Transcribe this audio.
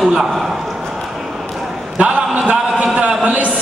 Ulang. Dalam negara kita Malaysia.